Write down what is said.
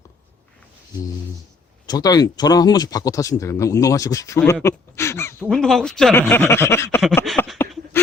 적당히 저랑 한 번씩 바꿔 타시면 되겠네. 운동하시고 싶으면. 아니, 운동하고 싶잖아.